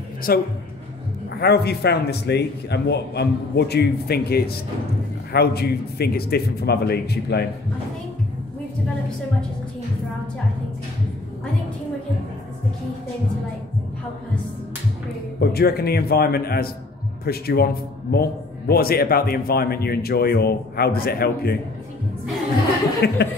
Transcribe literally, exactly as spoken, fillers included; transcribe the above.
So, how have you found this league, and what um, what do you think it's? How do you think it's different from other leagues you play in? I think we've developed so much as a team throughout it. I think, I think teamwork is, is the key thing to like help us through. But do you reckon the environment has pushed you on more? What is it about the environment you enjoy, or how does it help you?